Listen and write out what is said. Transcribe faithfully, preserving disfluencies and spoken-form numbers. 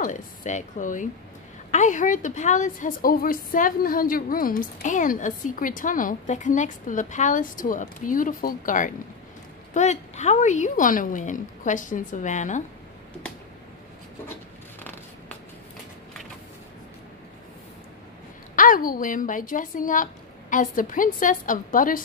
Palace, said Chloe. I heard the palace has over seven hundred rooms and a secret tunnel that connects the palace to a beautiful garden. But how are you going to win? Questioned Savannah. I will win by dressing up as the Princess of Butter.